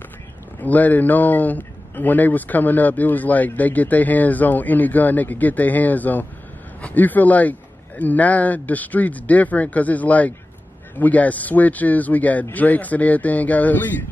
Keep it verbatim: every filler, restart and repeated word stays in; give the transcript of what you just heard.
Let it known when they was coming up, it was like they get their hands on any gun they could get their hands on. You feel like now the streets different because it's like we got switches, we got Drakes and everything out here.